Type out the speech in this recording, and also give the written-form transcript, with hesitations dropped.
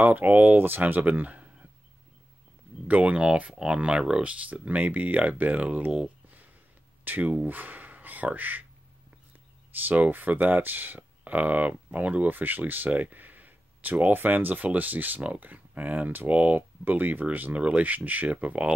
All the times I've been going off on my roasts that maybe I've been a little too harsh. So for that, I want to officially say to all fans of Felicity Smoak and to all believers in the relationship of